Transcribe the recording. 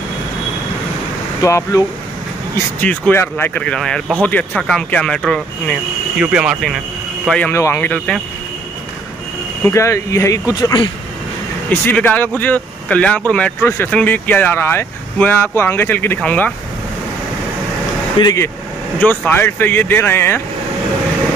तो आप लोग इस चीज़ को यार लाइक करके जाना यार, बहुत ही अच्छा काम किया मेट्रो ने, UPMRC ने। तो आइए हम लोग आगे चलते हैं, क्योंकि यार यही कुछ इसी प्रकार का कुछ कल्याणपुर मेट्रो स्टेशन भी किया जा रहा है, वो मैं आपको आगे चल के दिखाऊंगा। ये देखिए जो साइड से ये दे रहे हैं।